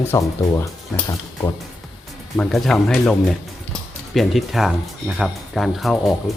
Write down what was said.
สองตัวนะครับ กด มันก็จะทำให้ลมเนี่ย เปลี่ยนทิศทางนะครับ การเข้าออก